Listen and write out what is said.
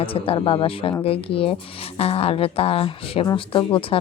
তার বাবার সঙ্গে গিয়ে। আর তার সমস্ত গোছানো।